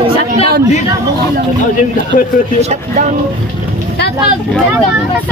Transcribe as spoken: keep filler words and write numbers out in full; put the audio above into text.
Shut down. Shut down. Shout out.